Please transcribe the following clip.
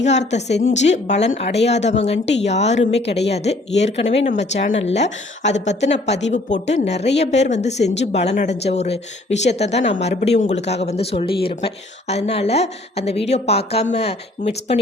பரிகாரத்தை செஞ்சு பலன் அடையாதவங்கன்ட்டு யாருமே கிடையாது. ஏற்கனவே நம்ம சேனலில் அதை பற்றின பதிவு போட்டு நிறைய பேர் வந்து செஞ்சு பலன் அடைஞ்ச ஒரு விஷயத்தை தான் நான் மறுபடியும் உங்களுக்காக வந்து சொல்லியிருப்பேன். அதனால் அந்த வீடியோ பார்க்காம மிஸ் பண்ணி.